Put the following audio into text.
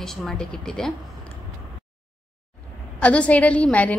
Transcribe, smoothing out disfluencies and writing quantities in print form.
ಮಾಡಲಿಕ್ಕೆ ಇಟ್ಟಿದ್ದೆ. ಅದು ಸೈಡಲ್ಲಿ.